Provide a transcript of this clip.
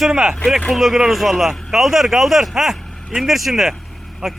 Sürme. Direkt pulluğu kırarız valla. Kaldır kaldır. Heh. İndir şimdi. Bak.